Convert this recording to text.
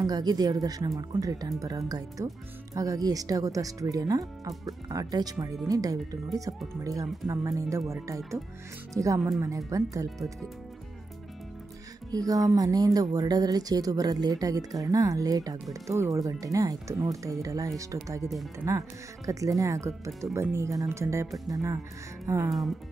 ಹಾಗಾಗಿ ದೇವ್ರ ದರ್ಶನ ಮಾಡ್ಕೊಂಡು ರಿಟರ್ನ್ ಬರೋಂಗಾಯಿತು. ಹಾಗಾಗಿ ಎಷ್ಟಾಗುತ್ತೋ ಅಷ್ಟು ವೀಡಿಯೋನ ಅಟ್ಯಾಚ್ ಮಾಡಿದ್ದೀನಿ, ದಯವಿಟ್ಟು ನೋಡಿ ಸಪೋರ್ಟ್ ಮಾಡಿ. ಈಗ ನಮ್ಮ ಮನೆಯಿಂದ ಹೊರಟಾಯಿತು. ಈಗ ಅಮ್ಮನ ಮನೆಗೆ ಬಂದು ತಲುಪಿದ್ವಿ. ಈಗ ಮನೆಯಿಂದ ಹೊರಡೋದ್ರಲ್ಲಿ ಚೇತು ಬರೋದು ಲೇಟ್ ಆಗಿದ್ದ ಕಾರಣ ಲೇಟ್ ಆಗಿಬಿಡ್ತು, 7 ಗಂಟೆನೇ ಆಯಿತು. ನೋಡ್ತಾ ಇದ್ದೀರಲ್ಲ ಎಷ್ಟೊತ್ತಾಗಿದೆ ಅಂತನಾ, ಕತ್ಲೆನೇ ಆಗೋಕ್ಕೆ ಬಂತು. ಬನ್ನಿ ಈಗ ನಮ್ಮ ಚನ್ನರಾಯಪಟ್ಟಣನ.